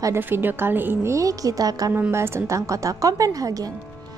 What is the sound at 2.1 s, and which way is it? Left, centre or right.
A woman's voice, right.